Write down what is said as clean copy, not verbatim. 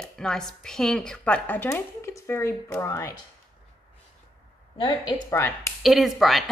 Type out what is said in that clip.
Nice pink, but I don't think it's very bright. No, it's bright. It is bright.